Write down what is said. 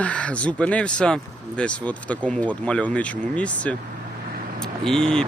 Зупинився десь от в такому от мальовничому місці і